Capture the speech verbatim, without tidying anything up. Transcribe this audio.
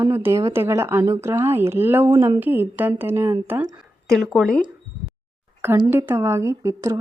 ದೇವತೆಗಳ ಅನುಗ್ರಹ ಎಲ್ಲವೂ ನಮಗೆ ಇದ್ದಂತೆಯೇ ಅಂತ ತಿಳ್ಕೊಳ್ಳಿ. ಖಂಡಿತವಾಗಿ ಪಿತೃ.